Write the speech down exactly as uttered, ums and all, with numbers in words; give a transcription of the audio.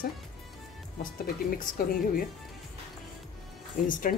मस्तपैकी मिक्स करून घेऊया. इन्स्टंट.